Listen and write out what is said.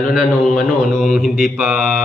Lalo na nung hindi pa